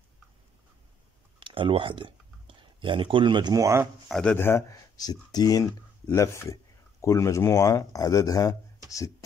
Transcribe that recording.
الوحدة، يعني كل مجموعة عددها 60 لفة، كل مجموعة عددها 60.